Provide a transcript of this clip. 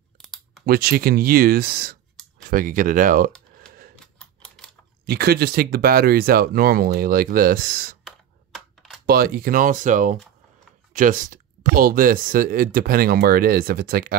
which you can use, if I could get it out. You could just take the batteries out normally like this, but you can also just pull this, depending on where it is. If it's like